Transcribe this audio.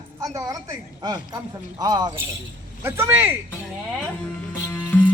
அந்த வனத்தை காமிச்சல். ஆகட்டும். லட்சுமி.